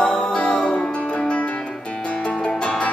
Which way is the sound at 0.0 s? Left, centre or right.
Left.